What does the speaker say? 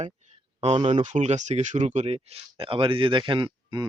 অন্যান্য ফুল গাছ থেকে শুরু করে আবার এই যে দেখেন।